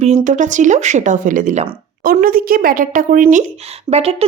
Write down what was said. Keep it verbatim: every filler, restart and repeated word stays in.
বৃন্তটা ছিল সেটাও ফেলে দিলাম। অন্যদিকে ব্যাটারটা করে নিই। ব্যাটারটা।